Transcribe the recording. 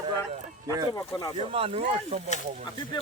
পাত্রপক্ষ না তো। মানুষ সম্ভব হবে না।